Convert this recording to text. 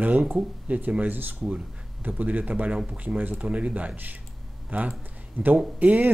Branco e aqui é mais escuro. Então eu poderia trabalhar um pouquinho mais a tonalidade, tá? Então,